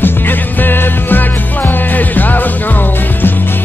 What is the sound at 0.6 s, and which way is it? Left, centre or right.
Music, left.